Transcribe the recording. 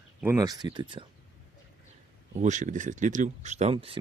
Вона ж світиться. Горщик 10 літрів, штамб.